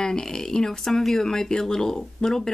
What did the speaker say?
And, you know, some of you, it might be a little bit